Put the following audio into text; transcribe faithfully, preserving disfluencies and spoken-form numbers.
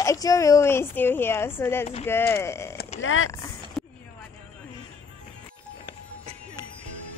Actual railway is still here, so that's good. Let's. You know what, never mind.